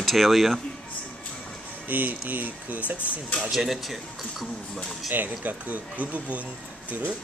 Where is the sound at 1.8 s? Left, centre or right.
Right.